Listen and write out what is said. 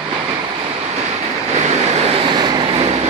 (no speech)